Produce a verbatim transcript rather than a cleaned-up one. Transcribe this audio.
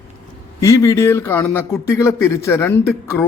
ഈ വീഡിയോയിൽ കാണുന്ന കുട്ടികളെ പിരിച്ച രണ്ട് ക്രോ.